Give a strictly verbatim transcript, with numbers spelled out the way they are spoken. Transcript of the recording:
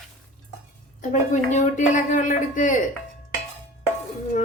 അപ്പോൾ കുഞ്ഞു കുട്ടികളൊക്കെ ഉള്ളിടത്ത്.